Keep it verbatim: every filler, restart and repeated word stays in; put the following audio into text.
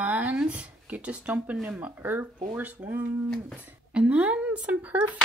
Ones. Get to stomping in my Air Force Ones. And then some perfume.